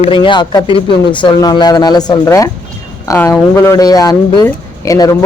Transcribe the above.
சொல்கிறீங்க. அக்கா திருப்பி உங்களுக்கு சொல்லணும்ல, அதனால் சொல்கிறேன். உங்களுடைய அன்பு என்னை ரொம்ப.